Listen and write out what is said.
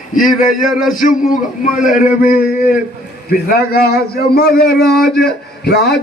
இறையரசு முகம் மலரவே பிரகாச மகராஜ.